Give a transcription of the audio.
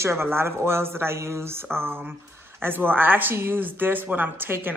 Of a lot of oils that I use as well. I actually use this when I'm taking